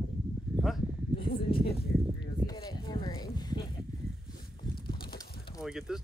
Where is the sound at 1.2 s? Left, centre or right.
Left.